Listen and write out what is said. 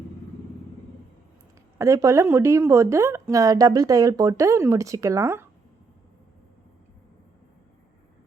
அதே போல் முடியும் போது டபுள் தையல் போட்டு முடிச்சுக்கலாம்.